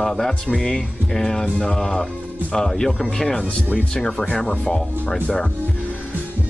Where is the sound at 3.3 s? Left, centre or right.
Left.